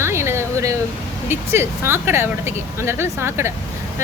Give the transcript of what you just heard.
எனக்கு ஒரு டிச்சு சாக்கடை இடத்துக்கு அந்த இடத்துல சாக்கடை.